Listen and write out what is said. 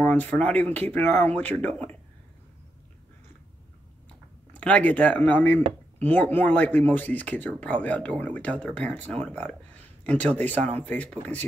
Morons for not even keeping an eye on what you're doing. And I get that. I mean, more likely most of these kids are probably out doing it without their parents knowing about it until they sign on Facebook and see.